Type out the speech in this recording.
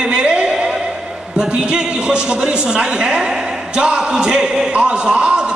मेरे भतीजे की खुशखबरी सुनाई है, जा तुझे आजाद।